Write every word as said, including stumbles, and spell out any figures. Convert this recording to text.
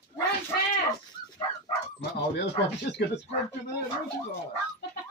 Run fast! Uh-oh, the other one's just gonna sprint through there. What you call it?